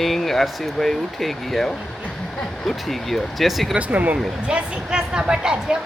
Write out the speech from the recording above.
આરસીભાઈ ઉઠી ગયા હો. ઉઠી ગયો. જય શ્રી કૃષ્ણ મમ્મી. જય શ્રી કૃષ્ણ બટા, જય.